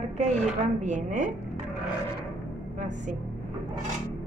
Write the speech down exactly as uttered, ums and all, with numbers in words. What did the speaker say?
Que ahí van bien, ¿eh? Así.